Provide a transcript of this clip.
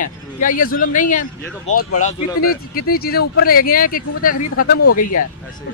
क्या ये जुल्म नहीं है? ये तो बहुत बड़ा जुल्म है। कितनी चीजें ऊपर ले गए हैं कि कुव्वत खरीद खत्म हो गई है।